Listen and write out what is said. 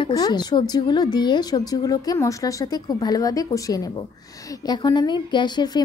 কষিয়ে সবজিগুলো দিয়ে সবজিগুলোকে মশলার সাথে খুব ভালোভাবে কষিয়ে নেব। এখন আমি গ্যাসের ফ্লেম